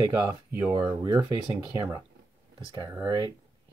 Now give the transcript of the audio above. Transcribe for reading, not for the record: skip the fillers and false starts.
Take off your rear-facing camera. This guy right